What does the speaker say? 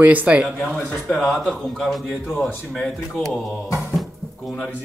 Questa è... L'abbiamo esasperata con un carro dietro asimmetrico, con una